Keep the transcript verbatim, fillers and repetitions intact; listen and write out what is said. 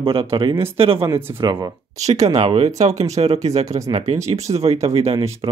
Laboratoryjny sterowany cyfrowo. Trzy kanały, całkiem szeroki zakres napięć i przyzwoita wydajność.